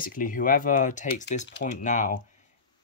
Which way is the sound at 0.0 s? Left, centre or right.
Left.